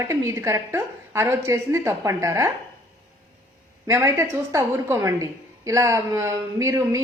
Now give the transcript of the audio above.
మీది కరెక్ట్, ఆ రోజు చేసింది తప్పు అంటారా? మేమైతే చూస్తా ఊరుకోమండి. ఇలా మీరు మీ